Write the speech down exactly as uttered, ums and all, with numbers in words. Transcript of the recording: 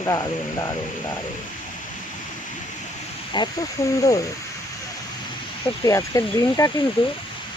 দারুণ দারুণ দারুণ, এত সুন্দর সত্যি। আজকের দিনটা কিন্তু।